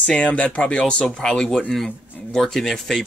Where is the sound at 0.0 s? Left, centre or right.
Centre.